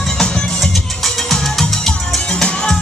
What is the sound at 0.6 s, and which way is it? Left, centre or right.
Music, centre.